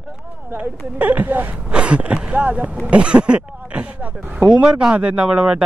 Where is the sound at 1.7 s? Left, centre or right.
Centre.